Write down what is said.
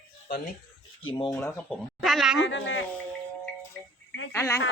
ตอนนี้กี่โมงแล้วครับผม หันหลัง หันหลัง。